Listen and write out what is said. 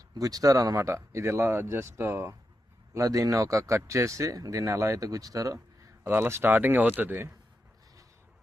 గుచ్చుతారు అనమాట. ఇది ఇలా జస్ట్ ఇలా దీన్ని ఒక కట్ చేసి దీన్ని ఎలా అయితే గుచ్చుతారో అది అలా స్టార్టింగ్ అవుతుంది.